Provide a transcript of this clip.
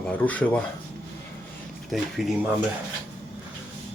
Ruszyła. W tej chwili mamy.